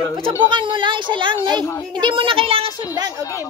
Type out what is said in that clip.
Subukan mo lang, isa lang, Nay. Hindi mo na kailangan sundan. Okay.